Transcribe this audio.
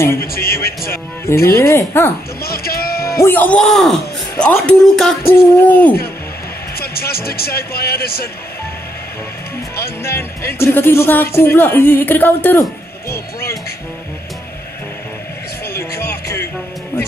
Over to you, Inter. Weh, weh, weh, weh. Ha. Oh ya Allah. Aduh, Lukaku. Fantastic save by Ederson. And then Kena kaki Lukaku pula. Ui, kena counter tu. The ball broke. It's for Lukaku.